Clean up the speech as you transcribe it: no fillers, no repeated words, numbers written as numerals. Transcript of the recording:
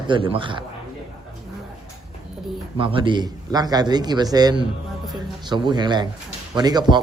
เกินหรือมาขาด พอดีครับ มาพอดี ร่างกายตอนนี้กี่เปอร์เซ็นต์ 100%ครับ สมบูรณ์แข็งแรง วันนี้ก็พร้อม